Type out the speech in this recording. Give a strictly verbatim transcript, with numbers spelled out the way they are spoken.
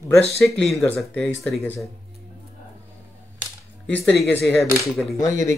Brush से clean कर सकते हैं इस तरीके से, इस तरीके से है बेसिकली। ये देखिए।